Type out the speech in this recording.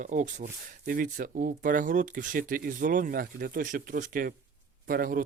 Оксфорд. Дивіться, у перегородки вшитий ізолон м'який, для того, щоб трошки перегородку.